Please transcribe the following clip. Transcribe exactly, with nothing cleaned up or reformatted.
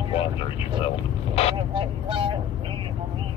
One thirty-two.